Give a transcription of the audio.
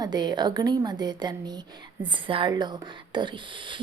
अग्नीमध्ये त्यांनी जाळलं. तर.